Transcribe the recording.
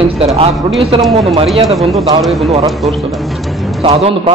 ಹಂಚ್ತಾರೆ. ಆ ಪ್ರೊಡ್ಯೂಸರ್ ಒಂದು ಮರ್ಯಾದೆ ಬಂದು ಧಾರಾವಾಹಿ ಬಂದು ಹೊರಗೆ ತೋರಿಸ್ತದೆ. ಸೊ ಅದೊಂದು.